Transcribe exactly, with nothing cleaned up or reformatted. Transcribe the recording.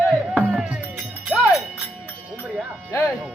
ஏய். உம்ரியா? ஏய்.